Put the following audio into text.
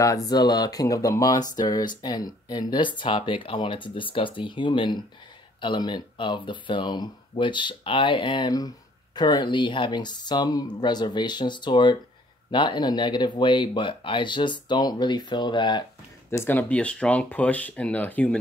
Godzilla, King of the Monsters, and in this topic, I wanted to discuss the human element of the film, which I am currently having some reservations toward, not in a negative way, but I just don't really feel that there's going to be a strong push in the human